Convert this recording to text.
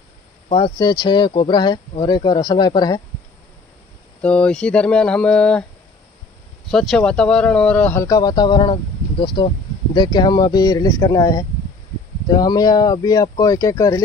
5 से 6 कोबरा है और एक रसल वाइपर है। तो इसी दरमियान हम स्वच्छ वातावरण और हल्का वातावरण दोस्तों देख के हम अभी रिलीज़ करने आए हैं। तो हम यहाँ अभी आपको एक एक रिलीज।